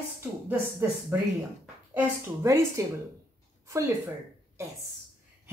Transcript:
S2, this beryllium, S2, very stable, fully filled, S.